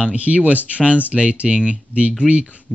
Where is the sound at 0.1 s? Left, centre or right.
Right.